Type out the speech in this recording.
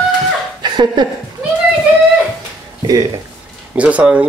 見ないで。ええ、みそさん。